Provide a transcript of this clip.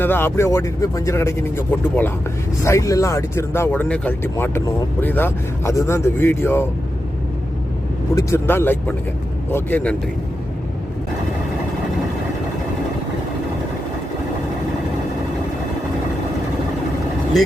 அப்படியே ஓட்டிட்டு போய் பஞ்சர் கடைக்கு நீங்கள் கொண்டு போகலாம். சைட்லெல்லாம் அடிச்சிருந்தா உடனே கழட்டி மாட்டணும், புரியுதா? அதுதான் இந்த வீடியோ. பிடிச்சிருந்தா லைக் பண்ணுங்கள். ஓகே, நன்றி.